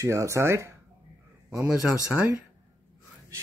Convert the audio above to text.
She outside? Mama's outside?